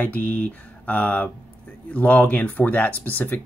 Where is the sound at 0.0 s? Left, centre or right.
Left.